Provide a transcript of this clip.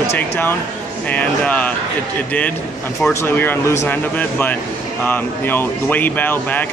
A takedown, and it did. Unfortunately, we were on the losing end of it, but the way he battled back.